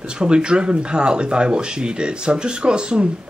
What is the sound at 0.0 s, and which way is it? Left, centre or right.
Speech, right.